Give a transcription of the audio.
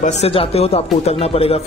बस से जाते हो तो आपको उतरना पड़ेगा।